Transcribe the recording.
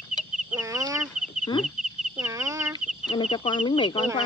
Mẹ. Ừ? Mẹ. Mẹ cho con ăn miếng mì con.